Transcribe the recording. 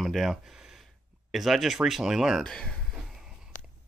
Down, as I just recently learned.